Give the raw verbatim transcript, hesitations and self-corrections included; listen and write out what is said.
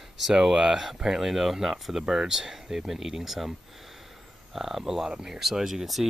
So uh, apparently, though, not for the birds. They've been eating some, um, a lot of them here. So as you can see,